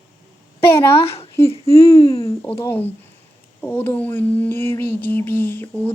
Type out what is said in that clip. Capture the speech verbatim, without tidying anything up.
Bena. Hü hü. Adam. Adamın dibi dibi.